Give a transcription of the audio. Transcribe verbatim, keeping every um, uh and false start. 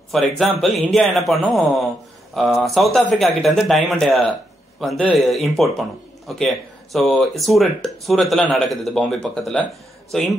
For example India என்ன பண்ணும், south Africa கிட்ட இருந்து டைமண்டை வந்து இம்போர்ட் பண்ணும். ஓகே, ஸோ சூரத் சூரத்தில் நடக்குது இது, பாம்பே பக்கத்தில். ஸோ.